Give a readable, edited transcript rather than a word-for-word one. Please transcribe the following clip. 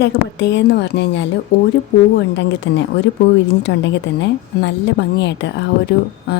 ഇതൊക്കെ പ്രത്യേകത എന്ന് പറഞ്ഞു കഴിഞ്ഞാൽ ഒരു പൂവ് ഉണ്ടെങ്കിൽ തന്നെ, ഒരു പൂ വിരിഞ്ഞിട്ടുണ്ടെങ്കിൽ തന്നെ നല്ല ഭംഗിയായിട്ട് ആ ഒരു